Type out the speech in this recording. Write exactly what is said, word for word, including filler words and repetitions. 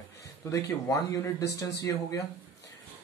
तो देखिए one unit distance ये हो गया।